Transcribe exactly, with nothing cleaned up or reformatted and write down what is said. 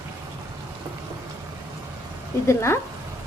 ಇದನ್ನು.